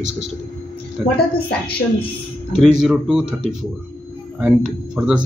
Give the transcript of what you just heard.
Custody. What are the sections? 302, 34 and further.